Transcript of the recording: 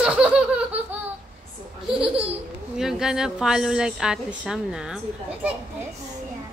You're gonna follow like Ate Sam na. It's like this. Yeah.